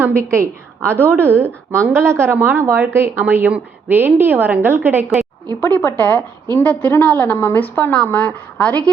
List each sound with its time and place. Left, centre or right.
0.0 s a woman's voice: right
5.5 s a woman's voice: left